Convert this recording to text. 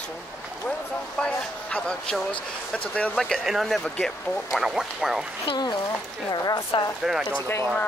World's on fire, how about yours? That's what they like it, and I'll never get bored when I want well. Rosa. Better not go in the vlog.